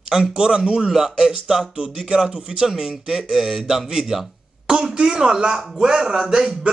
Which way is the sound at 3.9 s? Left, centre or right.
Centre.